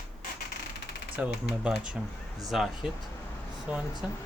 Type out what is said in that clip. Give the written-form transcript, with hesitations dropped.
Це от ми бачимо захід сонця.